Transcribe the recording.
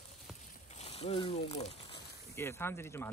왜 이리로 온 거야? 이게 사람들이 좀 안.